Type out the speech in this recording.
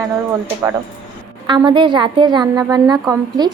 বলতে পারো। আমাদের রাতের রান্নাবান্না কমপ্লিট।